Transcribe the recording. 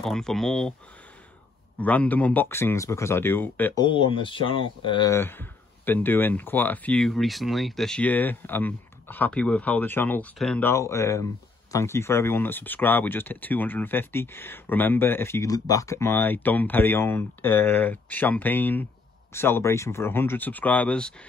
On for more random unboxings because I do it all on this channel. Been doing quite a few recently this year. I'm happy with how the channel's turned out. Thank you for everyone that subscribed. We just hit 250. Remember, if you look back at my Dom Perignon champagne celebration for 100 subscribers,